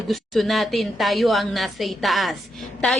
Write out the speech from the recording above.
Gusto natin tayo ang nasa itaas. Tayo.